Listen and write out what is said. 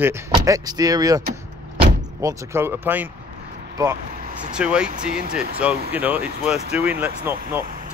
Exterior wants a coat of paint, but it's a 280, isn't it? So, you know, it's worth doing. Let's not.